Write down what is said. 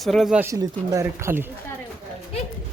सरळ जाशील इथून डायरेक्ट खाली.